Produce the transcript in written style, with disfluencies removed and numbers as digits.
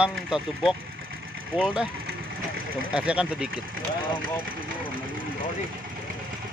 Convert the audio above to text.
Satu box full deh. Esnya kan sedikit.